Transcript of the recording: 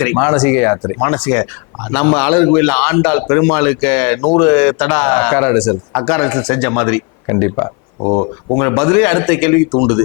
மானசீக யாத்திரை. மானசீக. நம்ம அழகர் கோயில்ல ஆண்டாள் பெருமாளுக்கு 100 தடா அக்கார அடிசல் செஞ்ச மாதிரி. கண்டிப்பா. ஓ, உங்க பதிலே அடுத்த கேள்விக்கு தூண்டுது.